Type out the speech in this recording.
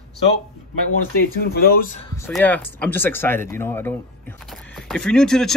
So might want to stay tuned for those. So yeah, I'm just excited, you know. If you're new to the channel,